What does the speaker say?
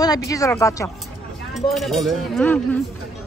Buon appetito, ragazzi. Buon appetito.